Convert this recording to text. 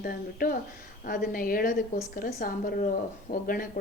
ಅಂದ್ಬಿಟ್ಟು ಅದನ್ನು ಹೇಳೋದಕ್ಕೋಸ್ಕರ ಸಾಂಬಾರು ಒಗ್ಗರಣೆ.